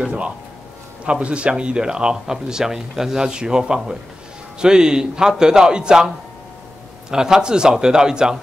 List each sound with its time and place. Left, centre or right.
1.0 s speech: right